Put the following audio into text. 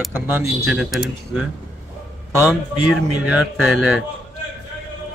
Yakından inceletelim size. Tam 1 milyar TL.